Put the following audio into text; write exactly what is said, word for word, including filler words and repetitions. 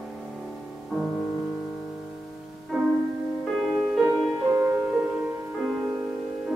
(no speech)